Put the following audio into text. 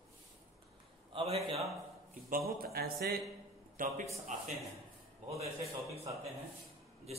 अब है क्या कि बहुत ऐसे टॉपिक्स आते हैं, बहुत ऐसे टॉपिक्स आते हैं।